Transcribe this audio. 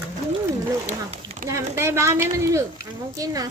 ลูกค่ะอย่าให้มันเตะบ้านแม่มันถึกอันของกินนะ